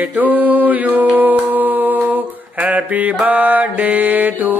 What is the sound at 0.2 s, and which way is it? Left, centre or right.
Mantra, right.